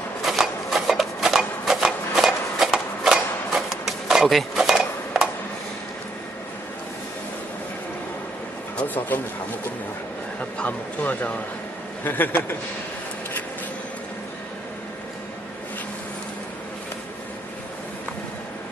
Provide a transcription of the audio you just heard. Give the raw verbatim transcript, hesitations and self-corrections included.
OK。跑索咁咪爬木咁樣。爬木啫嘛就。